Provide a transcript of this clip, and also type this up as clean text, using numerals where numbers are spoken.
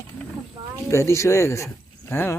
Vanish হয়ে গেছে। হ্যাঁ।